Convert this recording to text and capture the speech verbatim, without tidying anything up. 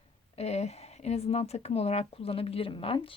Ee, en azından takım olarak kullanabilirim ben.